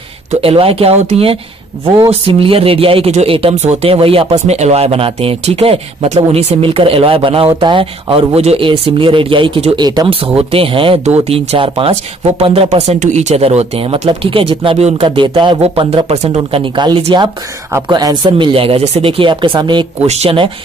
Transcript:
तो एलॉय क्या होती है, वो सिमिलर रेडियाई के जो एटम्स होते हैं वही आपस में एलॉय बनाते हैं, ठीक है, मतलब उन्हीं से मिलकर एलॉय बना होता है। और वो जो सिमिलर रेडियाई के जो एटम्स होते हैं 2 3 4 5, वो 15% to each other होते हैं, मतलब ठीक है, जितना भी उनका देता है वो 15% उनका निकाल लीजिए आप, आपको आंसर मिल जाएगा। जैसे देखिए आपके सामने एक क्वेश्चन है।